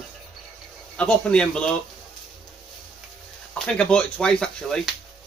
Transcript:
I've opened the envelope. I think I bought it twice actually.